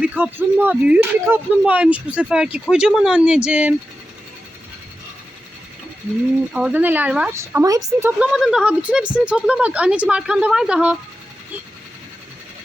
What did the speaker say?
Bir kaplumbağa, büyük bir kaplumbağaymış bu seferki. Kocaman anneciğim. Orada neler var? Ama hepsini toplamadın daha. Bütün hepsini topla bak. Anneciğim arkanda var daha.